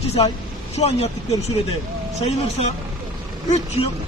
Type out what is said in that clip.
Ay şu an yattıkları sürede sayılırsa 3 yıl.